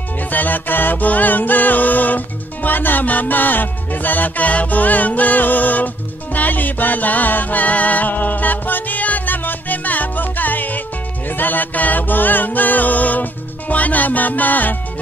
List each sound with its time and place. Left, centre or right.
0.3 s music: left